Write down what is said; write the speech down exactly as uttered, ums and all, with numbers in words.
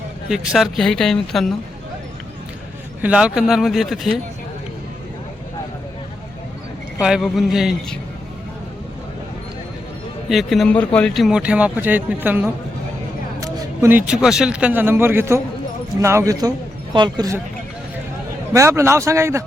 एकसारखी हाईट आहे मित्रांनो. हे लाल कंधारमध्ये येतात हे. पाय बघून घ्या यांची. एक नंबर क्वालिटी, मोठ्या मापाचे आहेत मित्रांनो. कोणी इच्छुक असेल तर त्यांचा नंबर घेतो, नाव घेतो, कॉल करू शकतो. भाई, आपलं नाव सांगा एकदा.